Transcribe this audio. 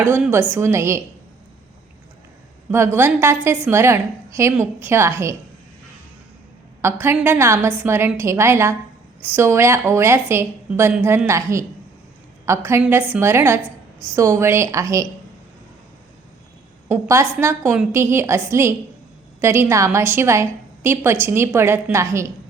अडून बसू नये. भगवंताचे स्मरण हे मुख्य आहे. अखंड नामस्मरण ठेवायला सोवळ्या ओवळ्याचे बंधन नाही. अखंड स्मरणच सोवळे आहे. उपासना कोणतीही असली तरी नामाशिवाय ती पचनी पडत नाही.